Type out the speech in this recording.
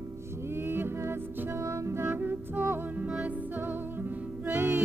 She has charmed and torn my soul.